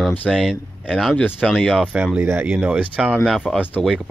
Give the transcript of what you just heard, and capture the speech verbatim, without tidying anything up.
What I'm saying? And I'm just telling y'all family that, you know, it's time now for us to wake up.